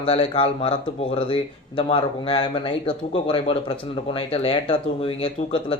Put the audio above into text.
வந்தாலே கால் மரத்து போகிறது, இந்த மாதிரி இருக்குங்க. அதே மாதிரி நைட்டில் தூக்க குறைபாடு பிரச்சனை இருக்கும். நைட்டில் லேட்டாக தூங்குவீங்க, தூக்கத்தில்.